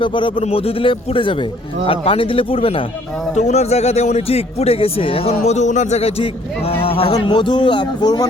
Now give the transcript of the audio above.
পেপারের উপর মধু দিলে পুড়ে যাবে, আর পানি দিলে পুড়বে না। তো ওনার জায়গাতে উনি ঠিক পুড়ে গেছে, এখন মধু ওনার জায়গায় ঠিক। এখন মধু প্রমাণ।